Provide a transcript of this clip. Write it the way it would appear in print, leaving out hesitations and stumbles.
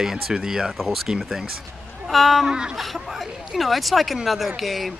Into the whole scheme of things? You know, it's like another game.